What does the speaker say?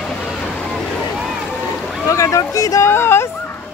Look at the kiddos.